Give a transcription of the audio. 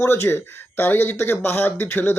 করেছে তারাই আজ তাকে বাঁ হাত দিয়ে ঠেলে।